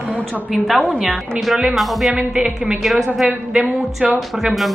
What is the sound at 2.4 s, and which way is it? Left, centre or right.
Speech, right.